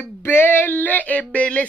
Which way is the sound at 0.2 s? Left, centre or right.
Left.